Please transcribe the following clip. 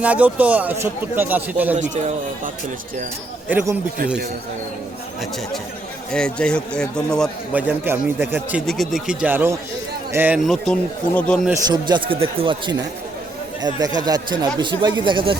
আগেও তো 70 টাকা 80 টাকা 50 টাকা, 45 টাকা এরকম বিক্রি হয়েছে। আচ্ছা আচ্ছা, যাই হোক, ধন্যবাদ ভাইজানকে। আমি দেখাচ্ছি এদিকে দেখি যে আরও নতুন কোনো ধরনের সবজি আজকে দেখতে পাচ্ছি না, দেখা যাচ্ছে না, বেশিরভাগই দেখা যাচ্ছে।